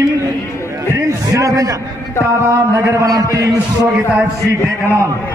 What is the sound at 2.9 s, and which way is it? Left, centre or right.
A man's voice, right.